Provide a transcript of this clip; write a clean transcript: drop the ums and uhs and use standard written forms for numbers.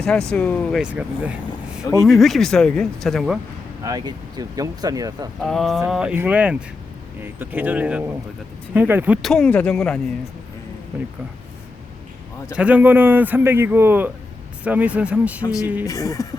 살 수가 있을 것 같은데. 왜 이렇게 비싸요, 이게 자전거? 아, 이게 지금 영국산이라서 좀 아, 잉글랜드. 예, 또 계절을 해갖고 또 이것도 튜닝. 그러니까 보통 자전거는 아니에요. 예. 보니까 아, 자전거는 300이고 서밋은 35.